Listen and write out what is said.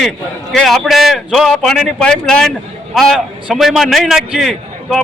કે આપણે જો આ પાણીની પાઇપલાઇન આ સમયમાં નહીં નાખી તો.